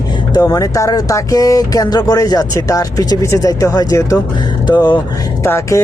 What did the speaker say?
তো মানে তাকে কেন্দ্র করেই যাচ্ছি, তার পিছে পিছে যাইতে হয় যেহেতু, তো তাকে।